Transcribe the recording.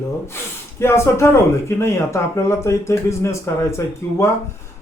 की असं ठरवलं की नाही, आता आपल्याला तर इथे बिझनेस करायचा आहे किंवा.